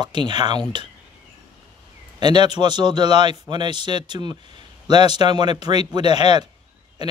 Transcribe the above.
Fucking hound. And that was all the life when I said to last time when I prayed with a hat. And